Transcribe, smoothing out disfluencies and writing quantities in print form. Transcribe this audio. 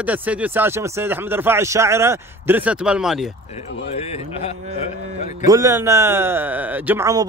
السيد يوسف هاشم السيد أحمد رفاعي الشاعره درست بالمانيا. قول لنا جمعه.